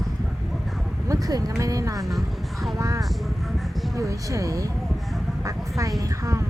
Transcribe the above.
เมื่อคืนก็ไม่ได้นอนเนาะ เพราะว่า อยู่เฉยๆปลั๊กไฟในห้อง